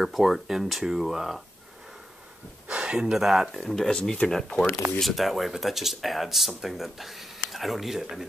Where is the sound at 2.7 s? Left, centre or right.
Centre.